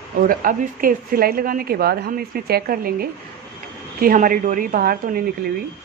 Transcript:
और अब इसके सिलाई लगाने के बाद हम इसमें चेक कर लेंगे कि हमारी डोरी बाहर तो नहीं निकली हुई।